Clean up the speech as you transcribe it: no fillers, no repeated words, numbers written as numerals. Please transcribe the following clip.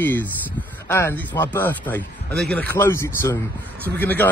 Years, and it's my birthday, and they're going to close it soon. So we're going to go.